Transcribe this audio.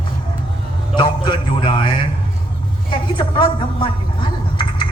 ดองเกิลอยู่ไหน แกคิดจะปล้นน้ำมันอย่างนั้นเหรอ?